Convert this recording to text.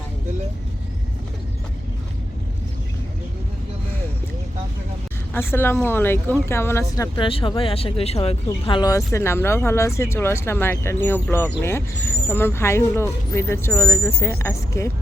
আসসালামু আলাইকুম, কেমন আছেন আপনারা সবাই? আশা করি সবাই খুব ভালো আছেন, আমরাও ভালো আছি। চলে আসলাম আর একটা নিউ ব্লগ নিয়ে। তো আমার ভাই হলো বিদেশ চলে যেতেছে আজকে।